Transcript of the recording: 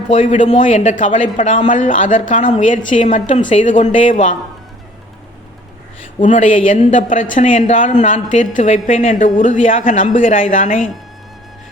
போய்விடுமோ என்று கவலைப்படாமல் அதற்கான முயற்சியை மட்டும் செய்து கொண்டே வா. உன்னுடைய எந்த பிரச்சனை என்றாலும் நான் தீர்த்து வைப்பேன் என்று உறுதியாக நம்புகிறாய்தானே?